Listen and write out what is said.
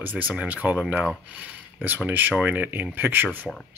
as they sometimes call them now. This one is showing it in picture form.